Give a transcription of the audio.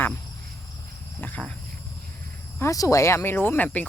าม นะคะ พระสวยอ่ะไม่รู้มันเป็น